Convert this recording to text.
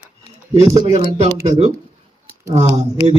యేసన్న గారు అంటా ఉంటారు, ఏది?